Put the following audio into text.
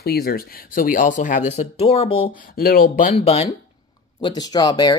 Tweezers. So we also have this adorable little bun bun with the strawberry.